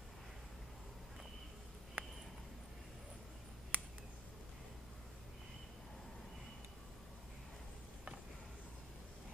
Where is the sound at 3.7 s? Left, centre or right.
Right.